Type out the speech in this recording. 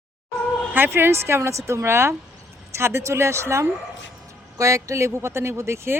Hi friends, কেমন আছো তোমরা? ছাদে চলে আসলাম, কয়েকটা লেবু পাতা নেব দেখে।